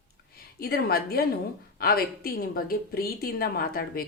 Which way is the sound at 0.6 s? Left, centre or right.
Left.